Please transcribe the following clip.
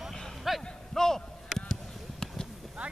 Hey, no!